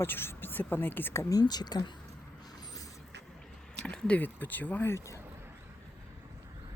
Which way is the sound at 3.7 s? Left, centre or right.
Centre.